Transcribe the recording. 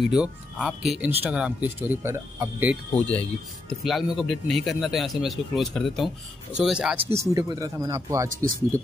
Video आपके Instagram की story पर अपडेट हो जाएगी। तो फिलहाल मेरे को अपडेट नहीं करना, तो यहाँ से मैं इसको क्लोज कर देता हूँ। सो गाइस, आज की इस वीडियो पर इतना था। मैंने आपको आज की इस वीडियो।